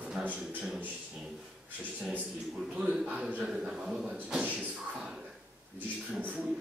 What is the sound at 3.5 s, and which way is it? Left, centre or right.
Speech, centre.